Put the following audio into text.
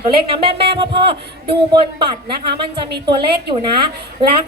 ตัวเลขนะแม่แม่พ่อพ่อดูบนบัตรนะคะ มันจะมีตัวเลขอยู่นะ และ